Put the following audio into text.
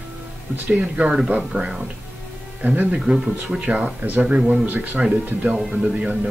would stand guard above ground, and then the group would switch out as everyone was excited to delve into the unknown.